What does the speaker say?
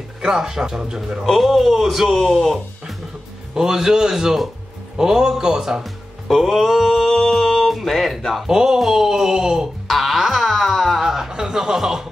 Crasha. C'ha ragione però. Oso. Oso. Oh cosa? Oh merda. Oh. Ah. No.